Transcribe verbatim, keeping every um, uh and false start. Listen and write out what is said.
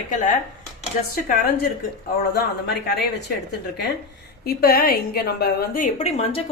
வைக்கல, ஜஸ்ட் கரைஞ்சிருக்கு, அவ்வளோதான். அந்த மாதிரி கரையை வச்சு எடுத்துட்டு இருக்கேன். இப்போ இங்கே நம்ம வந்து எப்படி மஞ்சள்.